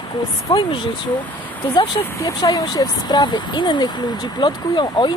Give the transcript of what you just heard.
W swoim życiu, to zawsze wpieprzają się w sprawy innych ludzi, plotkują o